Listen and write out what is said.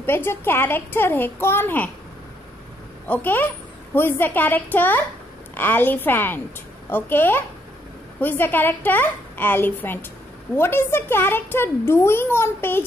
पे जो कैरेक्टर है कौन है? Okay, who is the character? Elephant. Okay, who is the character? Elephant. What is the character doing on page